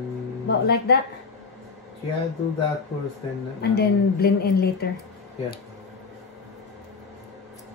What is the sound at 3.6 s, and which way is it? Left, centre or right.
A woman's voice, left.